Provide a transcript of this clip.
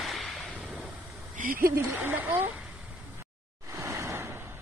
Dili na ko.